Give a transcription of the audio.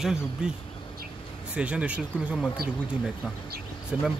Gens oublient ces genres de choses que nous sommes en train de vous dire maintenant. C'est même